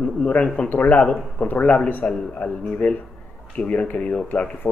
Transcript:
No eran controlables al nivel que hubieran querido Clark y